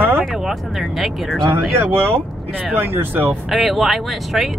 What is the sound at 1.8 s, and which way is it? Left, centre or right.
Speech, right.